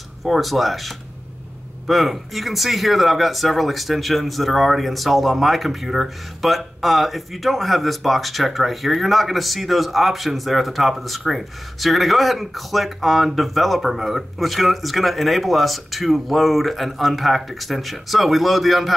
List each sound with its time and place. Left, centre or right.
0.2 s speech: centre